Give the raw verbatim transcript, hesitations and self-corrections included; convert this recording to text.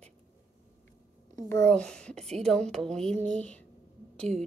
Bro, if you don't believe me, dude.